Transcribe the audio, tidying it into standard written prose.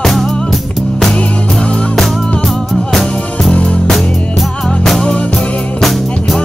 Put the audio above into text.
Without your grace. And